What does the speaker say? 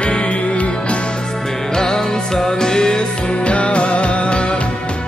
Esperanza de soñar.